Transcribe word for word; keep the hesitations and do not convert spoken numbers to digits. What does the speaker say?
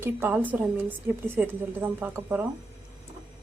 பால் சுறா மீன் எப்படி செய்யுதுன்னு சொல்லிட்டு தான் பார்க்க போகிறோம்.